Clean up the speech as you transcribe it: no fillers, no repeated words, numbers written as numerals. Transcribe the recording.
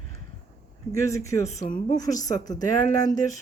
Gözüküyorsun. Bu fırsatı değerlendir.